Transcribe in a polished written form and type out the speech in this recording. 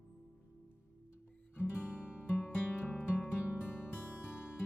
(no speech)